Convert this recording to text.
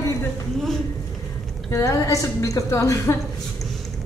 يلا أنا ايش بالكرتون.